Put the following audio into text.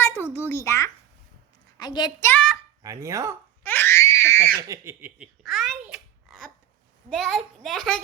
도둑이다. 알겠죠? 아니요? 아니, 내가.